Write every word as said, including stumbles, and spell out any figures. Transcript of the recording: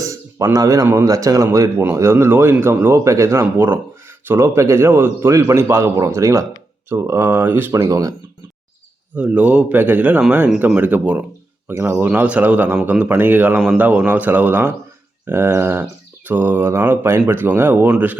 பண்ணாவே நம்ம வந்து லட்சங்களை முதலீடு போடணும். இது வந்து low income, low package தான் நம்ம போடுறோம். ஸோ லோ பேக்கேஜில் ஒரு தொழில் பண்ணி பார்க்க போகிறோம், சரிங்களா? ஸோ யூஸ் பண்ணிக்கோங்க. லோ பேக்கேஜில் நம்ம இன்கம் எடுக்க போகிறோம், ஓகேங்களா? ஒரு நாள் செலவு தான் நமக்கு வந்து. பண்டிகை காலம் வந்தால் ஒரு நாள் செலவு தான். ஸோ அதனால் பயன்படுத்திக்கோங்க. Own risk.